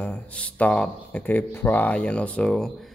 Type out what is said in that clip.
Start, okay, price, and also.